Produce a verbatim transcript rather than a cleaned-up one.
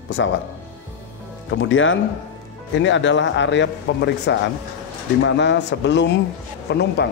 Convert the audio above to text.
pesawat. Kemudian ini adalah area pemeriksaan di mana sebelum penumpang.